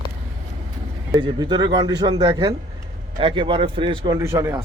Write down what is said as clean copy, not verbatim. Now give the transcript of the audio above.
এই যে ভিতরের কন্ডিশন দেখেন, একেবারে ফ্রেশ কন্ডিশনে।